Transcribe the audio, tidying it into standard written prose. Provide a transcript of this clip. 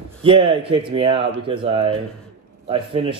Yeah, it kicked me out because I finished.